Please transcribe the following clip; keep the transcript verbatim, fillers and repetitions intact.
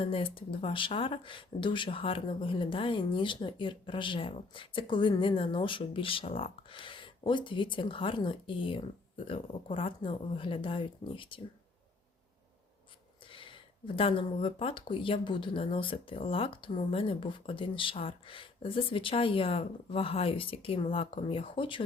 Нанести в два шара, дуже гарно виглядає, ніжно і рожево. Це коли не наношу більше лак. Ось дивіться, як гарно і акуратно виглядають нігті. В даному випадку я буду наносити лак, тому в мене був один шар. Зазвичай я вагаюсь, яким лаком я хочу.